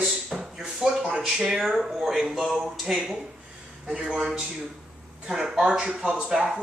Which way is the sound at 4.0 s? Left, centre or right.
Centre.